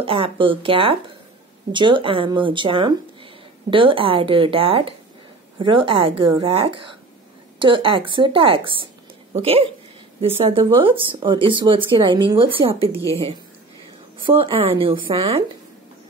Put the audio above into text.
Apple cap, J am jam, D ad dad, R ag rag, T x tax. Okay, this are the words और इस words के rhyming words यहाँ पे दिए हैं। F an fan,